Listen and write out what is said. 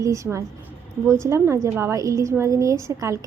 ইলিশ মাছ। বলছিলাম না যে বাবা ইলিশ মাছ নিয়ে এসে কালকে।